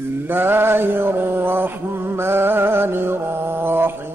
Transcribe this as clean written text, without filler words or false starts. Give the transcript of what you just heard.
اللَّهِ الرَّحْمَٰنِ الرَّحِيمِ.